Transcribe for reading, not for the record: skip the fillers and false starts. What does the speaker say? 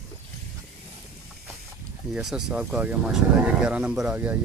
ये असद साहब का आ गया माशाल्लाह। ये 11 नंबर आ गया। ये।